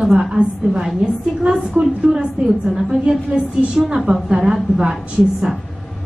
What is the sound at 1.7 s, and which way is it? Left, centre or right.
Speech, right.